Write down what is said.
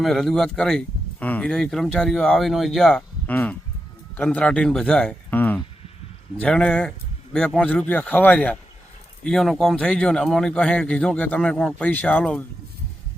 અમે રજૂઆત કરી. એ કર્મચારીઓ આવીને હોય જ્યાં કંત્રાટીને બધાએ જેણે 2-5 રૂપિયા ખવાર્યા, ઈયોનું કામ થઈ ગયું ને અમારી પાસે કીધું કે તમે કોઈક પૈસા આલો.